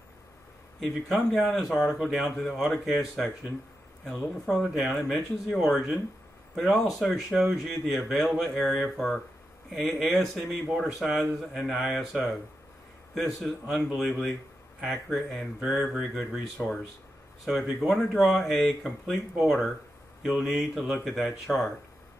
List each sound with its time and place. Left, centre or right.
0.7 s speech: centre
16.5 s speech: centre
17.5 s speech: centre